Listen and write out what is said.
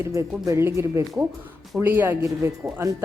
ಇರಬೇಕು, ಬೆಳ್ಳಗಿರಬೇಕು, ಹುಳಿಯಾಗಿರಬೇಕು ಅಂತ.